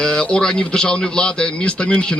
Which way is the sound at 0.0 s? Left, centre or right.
Centre.